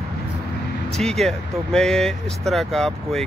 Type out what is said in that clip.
ठीक है, तो मैं इस तरह का आपको एक।